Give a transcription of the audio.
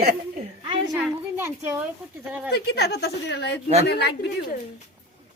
তুই কি তা কথা শুনে লাইক ভিডিও।